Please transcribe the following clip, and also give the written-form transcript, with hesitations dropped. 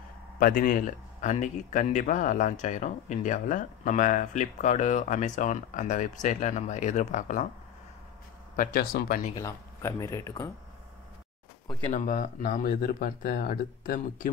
17 அன்றைக்கி கண்டிப்பாக லான்ச் ஆயிரும் இந்தியாவில். நம்ம ஃப்ளிப்கார்டு, அமேசான் அந்த வெப்சைட்டில் நம்ம எதிர்பார்க்கலாம், பர்ச்சேஸும் பண்ணிக்கலாம் கம்மி ரேட்டுக்கும். ஓகே, நாம் எதிர்பார்த்த அடுத்த முக்கிய.